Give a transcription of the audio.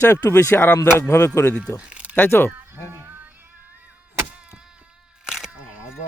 একটু বেশি আরামদায়কভাবে করে দিত, তাই তো?